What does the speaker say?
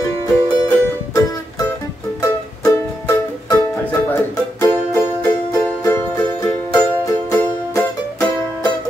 Ahí se fue ahí.